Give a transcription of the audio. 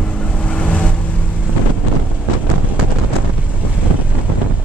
(no speech)